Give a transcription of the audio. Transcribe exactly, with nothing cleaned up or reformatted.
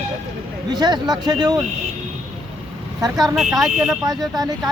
विशेष लक्ष देऊन सरकारनं काय केलं पाहिजे आणि काय.